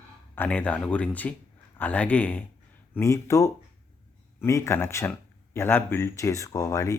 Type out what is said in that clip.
అనే దాని గురించి, అలాగే మీతో మీ కనెక్షన్ ఎలా బిల్డ్ చేసుకోవాలి.